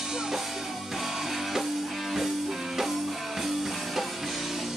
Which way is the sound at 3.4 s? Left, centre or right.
Centre.